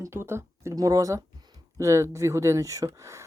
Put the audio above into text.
Тут від мороза. Вже 2 години чи що.